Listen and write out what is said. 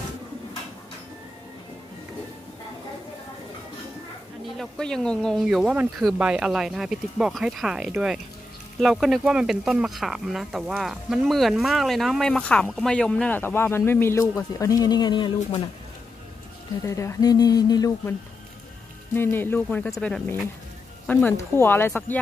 อันนี้เราก็ยังงงๆอยู่ว่ามันคือใบอะไรนะคะพี่ติ๊กบอกให้ถ่ายด้วย เราก็นึกว่ามันเป็นต้นมะขามนะ แต่ว่ามันเหมือนมากเลยนะ ไม่มะขามก็มะยมนั่นแหละ แต่ว่ามันไม่มีลูกอะสิเออนี่ไงนี่ไงนี่ไงลูกมันอะ เดี๋ยวเดี๋ยวเดี๋ยวนี่นี่นี่ลูกมัน นี่นี่ลูกมันก็จะเป็นแบบนี้ มันเหมือนถั่วอะไรสักอย่าง